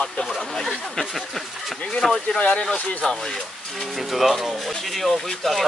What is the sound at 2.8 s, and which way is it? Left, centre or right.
Speech, left.